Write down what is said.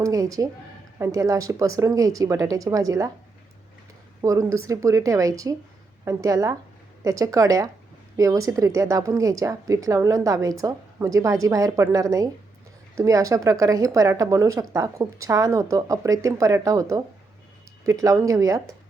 घ्यायची आणि त्याला अशी पसरून घ्यायची बटाट्याची भाजीला. वरून दुसरी पुरी ठेवायची आणि त्याला त्याच्या कड्या व्यवस्थितरित्या दाबून घ्यायच्या. पीठ लावून लावून दाबायचं म्हणजे भाजी बाहेर पडणार नाही. तुम्ही अशा प्रकारे हे पराठा बनवू शकता. खूप छान होतो, अप्रतिम पराठा होतो. पीठ लावून घेऊयात.